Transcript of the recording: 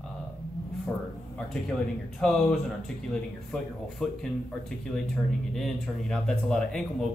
For articulating your toes and articulating your foot. Your whole foot can articulate, turning it in, turning it out. That's a lot of ankle mobility.